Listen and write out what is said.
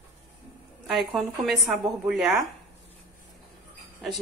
Aí, quando começar a borbulhar, a